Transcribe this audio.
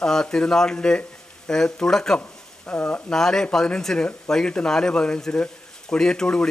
തിരുനാളിന്റെ തുടക്കം 4:15 വൈകിട്ട് 4:15 കൊടിയേറ്റോടുകൂടി.